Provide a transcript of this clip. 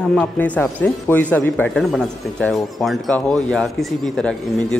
हम अपने हिसाब से कोई सा भी पैटर्न बना सकते हैं, चाहे वो फॉन्ट का हो या किसी भी तरह की इमेजेस।